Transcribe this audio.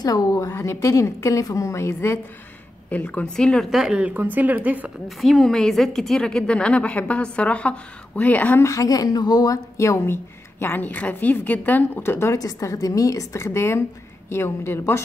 لو هنبتدي نتكلم في مميزات ال concealer ده، ال concealer ده فيه مميزات كتيرة جدا أنا بحبها الصراحة، وهي اهم حاجة ان هو يومي، يعني خفيف جدا وتقدري تستخدميه استخدام يومي للبشرة.